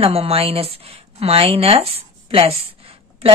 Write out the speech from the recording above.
நம்ம minus minus plus.